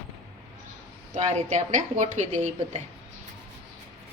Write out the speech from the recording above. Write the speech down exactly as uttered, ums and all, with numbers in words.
તો આ રીતે આપણે ગોઠવી દઈએ બધા.